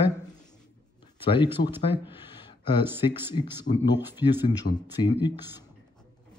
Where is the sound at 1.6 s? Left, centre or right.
Left.